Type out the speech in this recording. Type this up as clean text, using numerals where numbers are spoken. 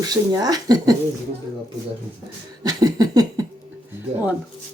Кошеня. Коли зробила подарунок? Де? Вон.